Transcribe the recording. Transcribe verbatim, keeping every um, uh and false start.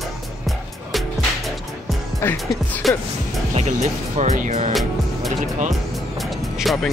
Like a lift for your, what is it called? Chopping.